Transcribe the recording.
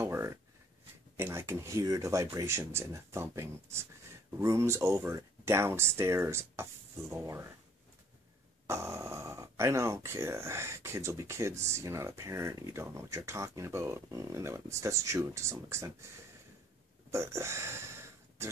And I can hear the vibrations and the thumpings. Rooms over, downstairs, a floor. I know kids will be kids. You're not a parent. You don't know what you're talking about. And that's true to some extent. But